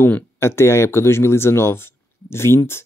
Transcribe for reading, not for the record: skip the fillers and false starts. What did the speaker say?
Até à época 2019-20.